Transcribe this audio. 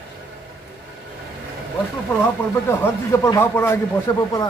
बस पर प्रभाव पड़बे के हर चीज़ के प्रभाव पड़ा है कि बसे पर पड़ा।